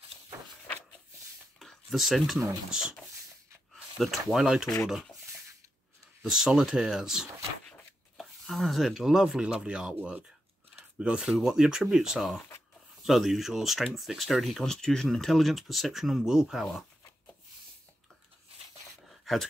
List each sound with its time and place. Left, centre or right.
1.6 s a sound: centre
2.7 s speech: centre
3.7 s a sound: centre
4.3 s speech: centre
6.2 s speech: centre
8.2 s speech: centre
11.0 s speech: centre
11.2 s speech: centre
19.0 s a sound: centre